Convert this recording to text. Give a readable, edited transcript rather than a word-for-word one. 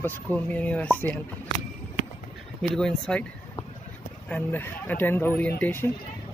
Columbia University, and we'll go inside and attend the orientation.